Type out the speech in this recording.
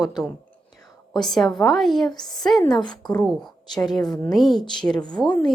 Осяває все навкруг чарівний червоний.